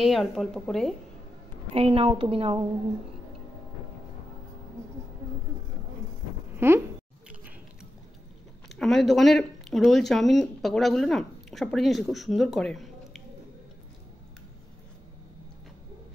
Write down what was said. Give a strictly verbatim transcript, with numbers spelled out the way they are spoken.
এই অল্প অল্প করে। এই নাও, তুমি নাও। হুম, আমাদের দোকানের রোল, চাউমিন, পকোড়াগুলো না সব কটা জিনিসই খুব সুন্দর করে।